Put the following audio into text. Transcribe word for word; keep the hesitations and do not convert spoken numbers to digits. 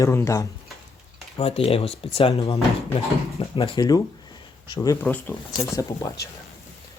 Ерунда. Давайте я його спеціально вам нахилю, щоб ви просто це все побачили.